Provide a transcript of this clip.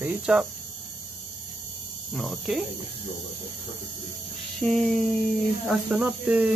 Aici. Ok. Și astă noapte.